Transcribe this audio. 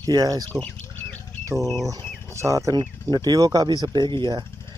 किया है इसको, तो साथ नटीवो का भी स्प्रे किया है।